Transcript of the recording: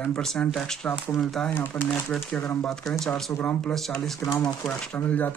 10% extra आपको मिलता है। यहाँ पर नेट वेट की अगर हम बात करें 400 ग्राम प्लस 40 ग्राम आपको एक्स्ट्रा मिल जाता है।